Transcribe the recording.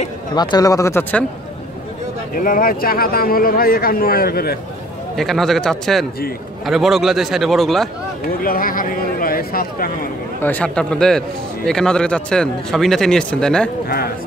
বাচ্চাগুলো কত করে চাচ্ছেন? এগুলো ভাই চাহা দাম হলো ভাই 51,000 করে। 51,000 করে চাচ্ছেন? জি। আর বড়গুলা যে সাইডে বড়গুলা? ওগুলা ভাই হারি গরুগুলা, এই 7টা আমার গরু। 7টা আপনাদের 51,000 করে চাচ্ছেন। সব ইন্ডিয়া থেকে নিয়ে এসছেন তাই না? হ্যাঁ।